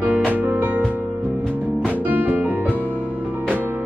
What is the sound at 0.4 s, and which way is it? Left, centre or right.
Music, right.